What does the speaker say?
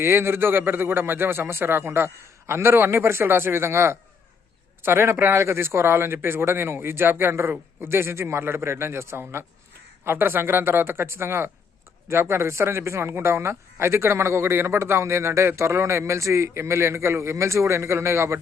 ఏ నిరుద్యోగ అభ్యర్థి కూడా మధ్య సమస్య రాకుండా అందరూ అన్ని పరీక్షలు రాసే విధంగా సరైన ప్రణాళిక తీసుకురావాలని చెప్పేసి కూడా నేను ఈ జాబ్ క్యాలెండర్ ఉద్దేశించి మాట్లాడే ప్రయత్నం చేస్తూ ఉన్నా. ఆఫ్టర్ సంక్రాంతి తర్వాత ఖచ్చితంగా జాబ్ క్యాలెండర్ ఇస్తారని చెప్పేసి నేను అనుకుంటా ఉన్నా. అయితే ఇక్కడ మనకు ఒకటి వినపడతా ఉంది ఏంటంటే, త్వరలోనే ఎమ్మెల్సీ, ఎమ్మెల్యే ఎన్నికలు, ఎమ్మెల్సీ కూడా ఎన్నికలు ఉన్నాయి కాబట్టి.